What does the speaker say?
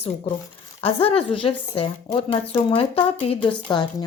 Цукру. А зараз уже все. От на цьому етапі і достатньо.